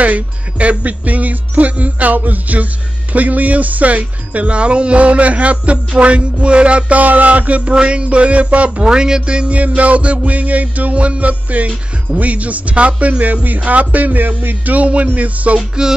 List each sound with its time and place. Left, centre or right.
0.0 s music: right
7.0 s music: right
8.8 s music: centre
13.2 s speech: right
14.8 s music: right